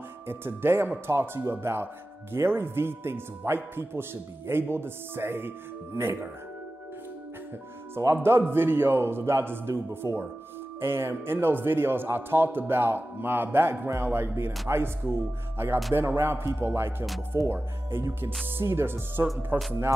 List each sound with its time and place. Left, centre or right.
0.3 s speech: right
7.9 s speech: right
19.5 s speech: right